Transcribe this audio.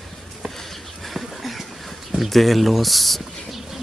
De los.